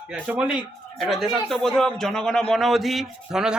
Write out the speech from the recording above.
ঠিক আছে মল্লিক, একটা দেশাত্মবোধক জনগণ মন অধি ধন।